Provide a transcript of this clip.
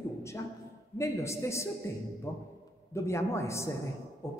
Fiducia, nello stesso tempo dobbiamo essere